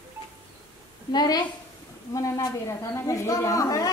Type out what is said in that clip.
ले रे, मन्ने ना बेरा था ना, घणे जाऊं।